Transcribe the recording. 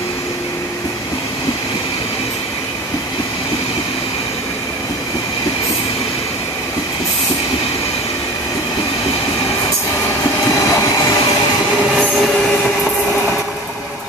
(no speech)